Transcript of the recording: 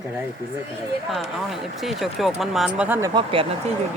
ก็ได้ ปิดเลยก็ได้ ค่ะ เอาให้เอฟซีโชคๆ มันๆ บ่ทันได้พอ 8 นาทีอยู่